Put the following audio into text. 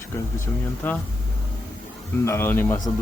Jest wyciągnięta. Nadal nie ma za